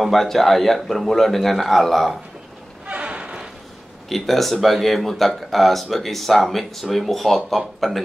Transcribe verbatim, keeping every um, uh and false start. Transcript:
Membaca ayat bermula dengan ala. Kita sebagai mutak, uh, sebagai sami', sebagai mukhatab, pendengar.